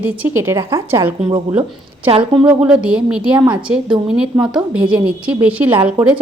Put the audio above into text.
দিচ্ছি কেটে রাখা চাল কুমড়োগুলো। চাল কুমড়োগুলো দিয়ে মিডিয়াম আঁচে 2 মিনিট মতো ভেজে নিচ্ছি। বেশি লাল করে।